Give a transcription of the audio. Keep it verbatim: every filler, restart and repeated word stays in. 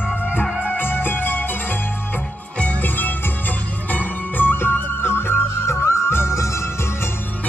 (no speech)